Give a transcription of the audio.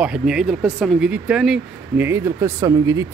واحد. نعيد القصة من جديد تاني، نعيد القصة من جديد.